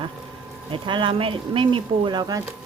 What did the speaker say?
แต่ถ้าเราไม่มีปูเราก็